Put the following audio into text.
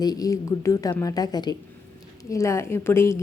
ఈ గుడ్డు టమాటా కర్రీ. ఇలా ఇప్పుడు ఈ.